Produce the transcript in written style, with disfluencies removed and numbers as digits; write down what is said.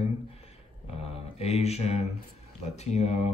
Asian, Latino.